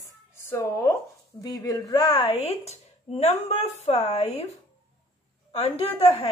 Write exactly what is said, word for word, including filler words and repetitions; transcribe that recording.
So we will write number five under the